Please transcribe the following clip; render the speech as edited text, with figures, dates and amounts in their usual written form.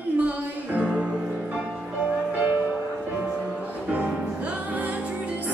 My.